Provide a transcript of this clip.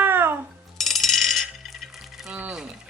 ว นี่